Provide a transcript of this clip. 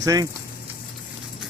Thing.